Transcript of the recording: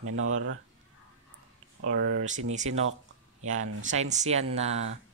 Menor or sinisinok. Yan, signs yan na.